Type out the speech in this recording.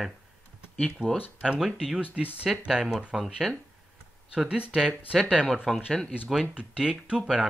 Equals, I'm going to use this setTimeout function. So this setTimeout function is going to take two parameters.